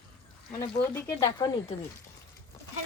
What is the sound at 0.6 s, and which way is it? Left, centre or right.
A woman's voice, centre.